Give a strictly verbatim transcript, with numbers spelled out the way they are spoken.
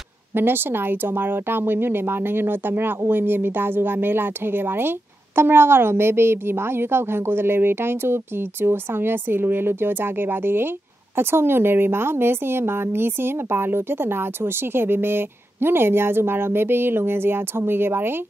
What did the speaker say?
မနက်ရှစ်နာရီကျော်မှာတော့ တာမွေမြို့နယ်မှာ နိုင်ငံတော်သမ္မတဦးဝင်းမြင့်မိသားစုက မဲလာထည့်ခဲ့ပါတယ်။ သမ္မတကတော့ မဲပေးပြီးမှ ရွေးကောက်ခံကိုယ်စားလှယ်တွေ တိုင်းကျိုးပြည်ကျိုးဆောင်ရွက်စေလိုတယ်လို့ ပြောကြားခဲ့ပါသေးတယ်။ အချို့မြို့နယ်တွေမှာ မဲစာရင်းမှာ မည်စာရင်းမပါလို့ ပြဿနာအချို့ရှိခဲ့ပေမဲ့ မြို့နယ်အများစုမှာတော့ မဲပေးရေးလုပ်ငန်းစဉ်က ချောမွေ့ခဲ့ပါတယ်။